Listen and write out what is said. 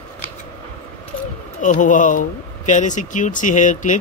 Oh wow, प्यारे से cute see here clip.